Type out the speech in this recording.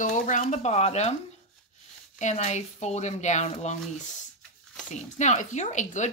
Go around the bottom and I fold them down along these seams. Now, if you're a good